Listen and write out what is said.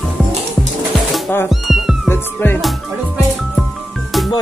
Ah, let's pray. Let's pray. Big boy.